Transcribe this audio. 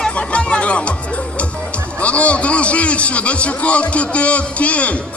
Программа. Здорово, дружище, до Чукотки ты откель?